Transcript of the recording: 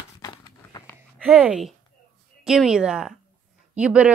Hey, give me that. You better.